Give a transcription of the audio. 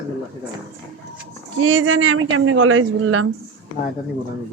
কি জানি আমি কেমনে গলায় ঝুললাম। না, এটা নিব না আমি।